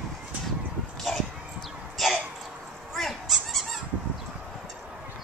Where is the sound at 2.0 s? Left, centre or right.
Centre.